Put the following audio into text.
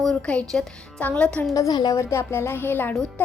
उरकायचे. चांगलं थंड झाल्यावरती आपल्याला हे लाडू.